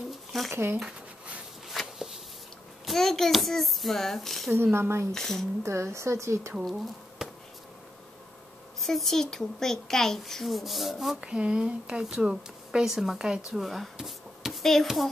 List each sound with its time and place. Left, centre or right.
0.1 s a sound: centre
0.5 s speech: right
1.7 s a sound: centre
2.8 s a child's voice: centre
4.7 s speech: right
5.1 s a child's voice: centre
5.6 s speech: right
7.2 s a sound: centre
8.8 s a child's voice: centre
11.1 s speech: centre